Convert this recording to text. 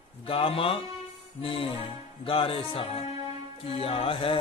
Gamma ने गारे सा किया है।